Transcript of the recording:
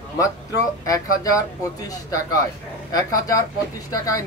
মাত্র 1025 টাকায়, 1025 টাকায়।